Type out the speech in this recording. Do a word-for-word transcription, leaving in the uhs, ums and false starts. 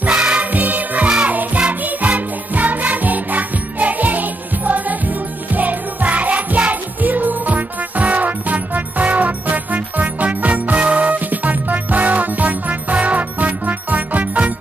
Fammi volare, capitan, senza una meta, tra pianeti sconosciuti per rubare a chi ha di più.